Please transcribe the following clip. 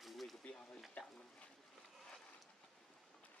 លួយកាពីហើយចាក់មិន។